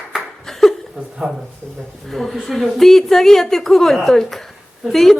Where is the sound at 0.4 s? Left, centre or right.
Centre.